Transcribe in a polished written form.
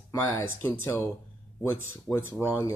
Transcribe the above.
My eyes can tell what's wrong.